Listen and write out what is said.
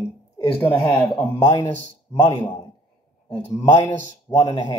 Is going to have a minus money line, and it's minus 1.5.